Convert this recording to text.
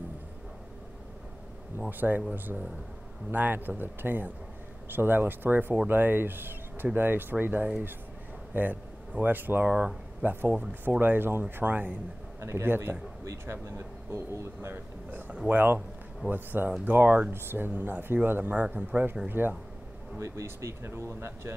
I'm gonna say it was the 9th or the 10th. So that was 3 or 4 days, 2 days, 3 days at Wetzlar, about four days on the train to And again, get there. Were you travelling with all with Americans? Well, with guards and a few other American prisoners, yeah. Were you speaking at all on that journey?